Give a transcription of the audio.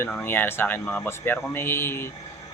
Yun ang nangyayari sa akin, mga boss. Pero kung may